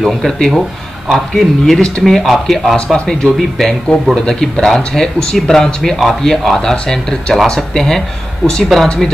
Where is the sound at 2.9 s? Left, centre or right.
Centre.